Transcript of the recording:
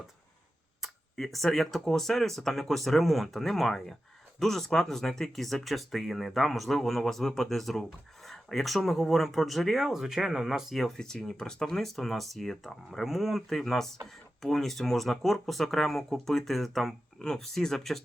Як такого сервісу, там якогось ремонту немає. Дуже складно знайти якісь запчастини, да, можливо, воно у вас випаде з рук. А якщо ми говоримо про JRL, звичайно, у нас є офіційні представництва, у нас є там ремонти, у нас повністю можна корпус окремо купити, там, ну, всі запчастини.